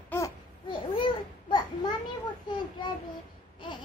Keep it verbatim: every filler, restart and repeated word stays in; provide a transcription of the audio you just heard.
Uh, we, we, but mommy was driving.